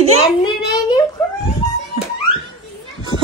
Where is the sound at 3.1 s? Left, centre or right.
Centre.